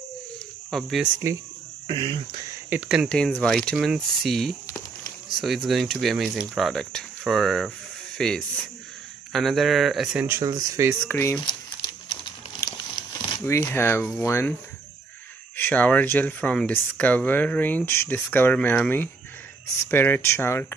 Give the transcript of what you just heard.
Obviously, it contains vitamin C, so it's going to be amazing product for face. Another Essensuals face cream. We have one shower gel from Discover range, Discover Miami Spirit Shower.